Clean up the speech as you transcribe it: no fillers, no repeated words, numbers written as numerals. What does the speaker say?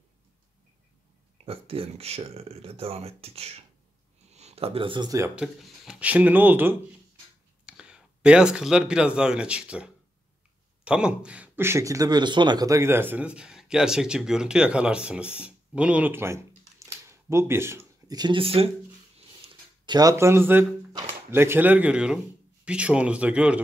Bak diyelim ki şöyle devam ettik. Tabi biraz hızlı yaptık. Şimdi ne oldu? Beyaz kıllar biraz daha öne çıktı. Tamam. Bu şekilde böyle sona kadar gidersiniz. Gerçekçi bir görüntü yakalarsınız. Bunu unutmayın. Bu bir. İkincisi, kağıtlarınızda hep lekeler görüyorum. Birçoğunuzda gördüm.